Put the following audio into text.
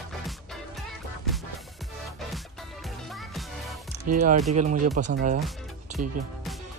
ये आर्टिकल मुझे पसंद आया, ठीक है।